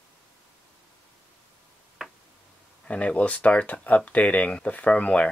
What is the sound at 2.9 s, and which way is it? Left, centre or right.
Speech, left.